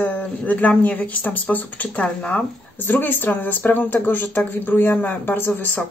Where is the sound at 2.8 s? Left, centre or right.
Left.